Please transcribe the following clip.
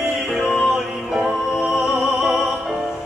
よりも。